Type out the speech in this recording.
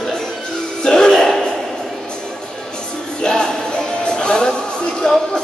それじゃあ必ず奇跡は起こ。